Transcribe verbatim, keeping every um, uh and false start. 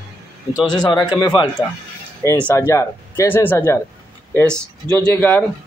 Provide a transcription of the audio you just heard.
Entonces, ¿ahora qué me falta? Ensayar. ¿Qué es ensayar? Es yo llegar.